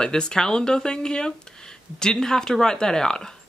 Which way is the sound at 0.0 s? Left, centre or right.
Centre.